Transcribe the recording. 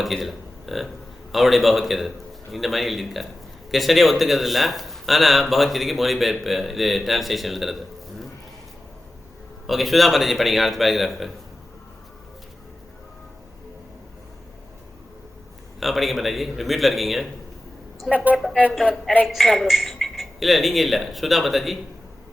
பகவத்கீதையில் அவருடைய பகவத்கீதை இந்த மாதிரி எழுதியிருக்காரு. கிருஷ்ணரே ஒத்துக்கிறது இல்லை, ஆனால் பகவத்கீதைக்கு மொழிபெயர்ப்பு இது டிரான்ஸ்லேஷன் எழுதுறது. ஓகே, சுதா மாதாஜி படிங்க அடுத்த பேராகிராஃப். படிங்க மாதாஜி, மியூட்டில் இருக்கீங்க. இல்லை, நீங்கள் இல்லை, சுதா மாதாஜி.